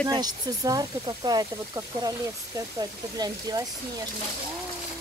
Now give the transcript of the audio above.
Знаешь, цезарка какая-то, вот как королевская какая-то, ты глянь, белоснежная.